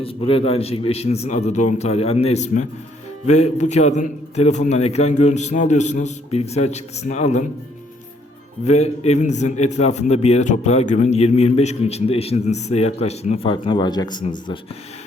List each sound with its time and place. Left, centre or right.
0.0 s a man's voice: left
8.6 s a man's voice: left